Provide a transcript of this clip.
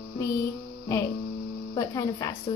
B, A, but kind of fast. So